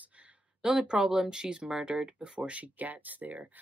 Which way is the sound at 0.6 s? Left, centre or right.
Centre.